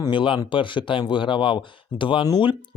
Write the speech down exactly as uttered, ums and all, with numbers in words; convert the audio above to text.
Мілан перший тайм вигравав два нуль.